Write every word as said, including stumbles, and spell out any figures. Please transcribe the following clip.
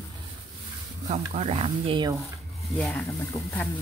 Không có đạm nhiều, già rồi mình cũng thanh.